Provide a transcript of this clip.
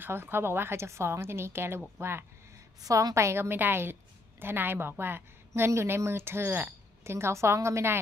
เขาบอกว่าเขาจะฟ้องทีนี้แกเลยบอกว่า ฟ้องไปก็ไม่ได้ทนายบอกว่าเงินอยู่ในมือเธอ ถึงเขาฟ้องก็ไม่ได้